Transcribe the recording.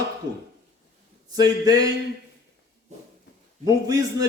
Цей день був визначений.